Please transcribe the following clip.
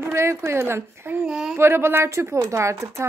Buraya koyalım. Bu ne? Bu arabalar çöp oldu artık.